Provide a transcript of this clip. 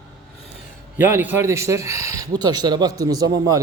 Yani kardeşler, bu taşlara baktığımız zaman maalesef.